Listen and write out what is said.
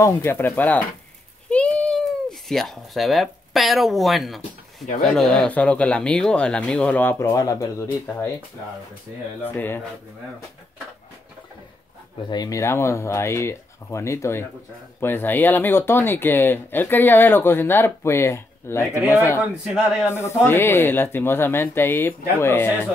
Que ha preparado. Sí, se ve, pero bueno. Ya ves, solo que el amigo solo va a probar las verduritas ahí. Claro que sí, él lo va a probar primero. Pues ahí miramos ahí a Juanito y pues ahí al amigo Tony, que él quería verlo cocinar, pues quería ver cocinar ahí al amigo Tony. Sí, pues. Lastimosamente ahí ya pues. El proceso.